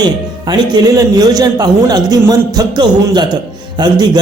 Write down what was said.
आणि केलेलं नियोजन पाहून अगदी मन थक्क होऊन जातं. अगदी.